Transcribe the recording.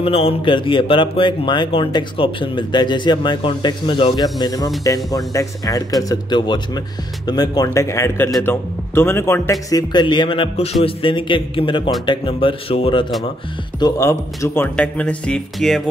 मैंने ऑन कर दिया है, पर आपको एक माई कॉन्टैक्ट्स का ऑप्शन मिलता है। जैसे आप माई कॉन्टैक्ट्स में जाओगे आप minimum 10 contacts add कर सकते हो वॉच में। तो मैं कॉन्टैक्ट ऐड कर लेता हूँ। तो मैंने कॉन्टैक्ट सेव कर लिया। मैंने आपको शो इसलिए नहीं किया क्योंकि मेरा contact number show हो रहा था वहाँ। तो अब जो कॉन्टैक्ट मैंने सेव किया है वो